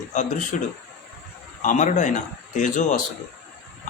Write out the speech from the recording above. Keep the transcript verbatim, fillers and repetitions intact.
అదృశ్యుడు, అమరుడైన తేజోవాసుడు.